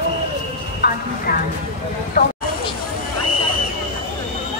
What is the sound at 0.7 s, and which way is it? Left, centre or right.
Speech, left.